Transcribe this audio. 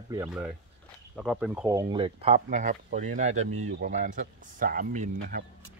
เหลี่ยมเลย แล้วก็เป็นโครงเหล็กพับนะครับ ตัวนี้น่าจะมีอยู่ประมาณสัก3 มิลนะครับ